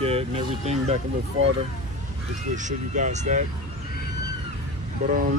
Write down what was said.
And everything back a little farther, which we'll show you guys that. But